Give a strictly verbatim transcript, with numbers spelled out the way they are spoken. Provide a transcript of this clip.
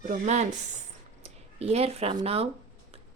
Romance year from now.